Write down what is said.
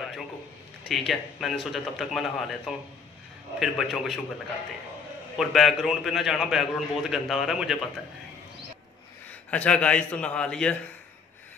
बच्चों को, ठीक है। मैंने सोचा तब तक मैं नहा लेता हूँ, फिर बच्चों को शुगल लगाते हैं। और बैकग्राउंड पे ना जाना, बैकग्राउंड बहुत गंदा आ रहा है, मुझे पता है। अच्छा गाइस, तो नहा लिया।